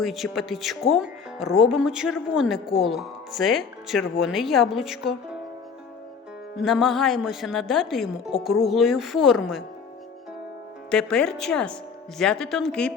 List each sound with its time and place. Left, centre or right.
0.0 s a woman's voice: centre
6.6 s a woman's voice: centre
10.9 s a woman's voice: centre